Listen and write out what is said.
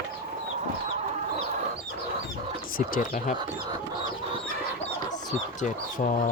17 แล้วครับ 17 ฟอ